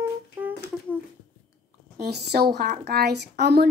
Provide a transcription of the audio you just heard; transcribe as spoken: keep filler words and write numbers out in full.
It's so hot, guys. I'm gonna.